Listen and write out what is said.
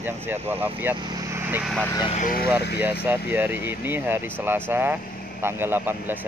Yang sehat walafiat, nikmat yang luar biasa di hari ini, hari Selasa, tanggal 18.